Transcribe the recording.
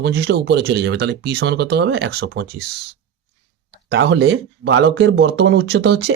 125টা উপরে চলে যাবে, তাহলে পি সমান কত হবে? 125। তাহলে বালকের বর্তমান উচ্চতা হচ্ছে